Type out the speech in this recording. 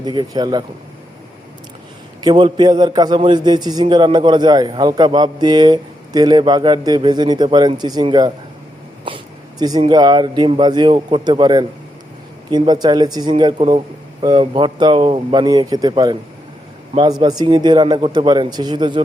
দিকে খেয়াল রাখুন। কেবল পেঁয়াজ আর কাঁচামরিচ দিয়ে চিচিঙ্গা রান্না করা যায়। হালকা ভাপ দিয়ে তেলে বাগার দিয়ে ভেজে নিতে পারেন চিচিঙ্গা। চিচিঙ্গা আর ডিম ভাজিও করতে পারেন, কিংবা চাইলে চিচিঙ্গার কোনো ভর্তাও বানিয়ে খেতে পারেন। মাছ বা চিংড়ি দিয়ে রান্না করতে পারেন। শিশুদের জন্য।